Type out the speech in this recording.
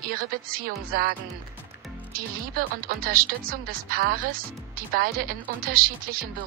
Ihre Beziehung sagen. Die Liebe und Unterstützung des Paares, die beide in unterschiedlichen